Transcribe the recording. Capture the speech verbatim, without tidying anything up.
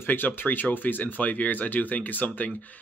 Picked up three trophies in five years, I do think is something.